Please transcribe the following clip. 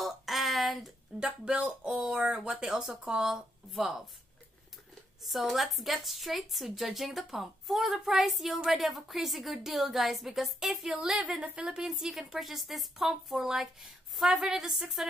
And duckbill, or what they also call valve. So let's get straight to judging the pump. For the price, you already have a crazy good deal, guys, because if you live in the Philippines, you can purchase this pump for like 500 to 600.